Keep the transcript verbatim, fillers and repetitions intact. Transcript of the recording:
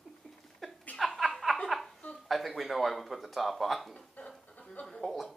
I think we know why we put the top on. Holy.